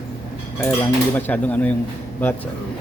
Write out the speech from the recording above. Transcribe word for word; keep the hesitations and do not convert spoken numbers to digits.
Kaya lang hindi masyadong ano yung balat.